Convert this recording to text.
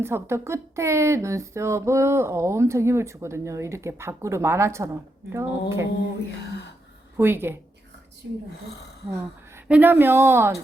서부터 끝에 눈썹을 엄청 힘을 주거든요. 이렇게 밖으로 만화처럼 이렇게 야. 보이게. 치밀한데? 왜냐면.